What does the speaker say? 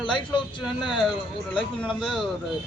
லைஃப்பில் ஒரு சின்ன ஒரு லைஃப்பில் நடந்த ஒரு.